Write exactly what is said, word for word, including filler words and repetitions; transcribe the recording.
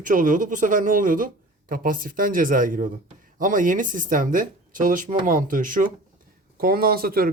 Oluyordu. Bu sefer ne oluyordu? Kapasitiften cezaya giriyordu. Ama yeni sistemde çalışma mantığı şu. Kondansatör.